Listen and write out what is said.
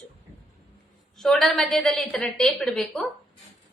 Shoulder ಮಧ್ಯದಲ್ಲಿ ಈ ತರ ಟೇಪ್ ಇಡಬೇಕು.